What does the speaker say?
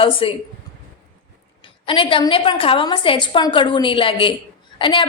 આવશે અને તમને પણ ખાવામાં સહેજ પણ કડવું નહીં લાગે. અને.